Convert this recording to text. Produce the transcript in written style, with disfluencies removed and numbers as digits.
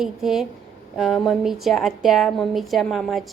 इथे मम्मीच्या आत्या, मम्मीच्या मामाच्या.